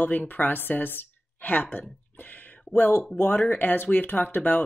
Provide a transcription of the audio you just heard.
Process happen? Well, water, as we have talked about